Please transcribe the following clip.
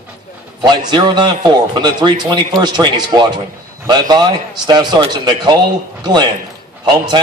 Flight 094 from the 321st Training Squadron, led by Staff Sergeant Nicole Glenn, hometown.